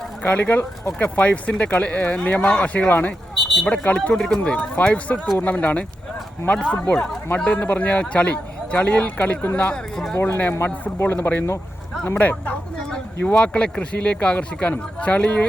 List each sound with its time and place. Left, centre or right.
0.2 s a man's voice: left
3.3 s a sound: centre
3.7 s a man's voice: centre
9.9 s speech: centre
10.2 s a man's voice: left